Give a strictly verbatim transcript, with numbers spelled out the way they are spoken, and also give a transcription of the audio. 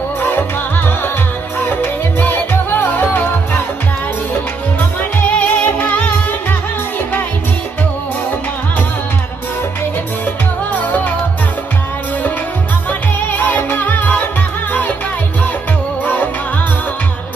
তোমার প্রেমের কান্ডারি, আমারে বানাই বাইনি তোমার প্রেমের কান্ডারি, আমারে বানাই বাইনি তোমার।